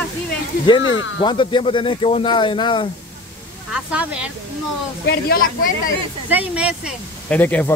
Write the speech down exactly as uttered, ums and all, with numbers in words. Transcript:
Jenny, ¿cuánto tiempo tenés que vos nada de nada? A saber, unos... Perdió la cuenta. Seis meses. Desde que fue.